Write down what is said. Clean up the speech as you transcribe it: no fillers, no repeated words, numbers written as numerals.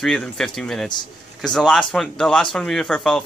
3 of them 15 minutes. Because the last one we made for Final